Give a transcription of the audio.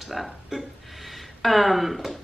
To that.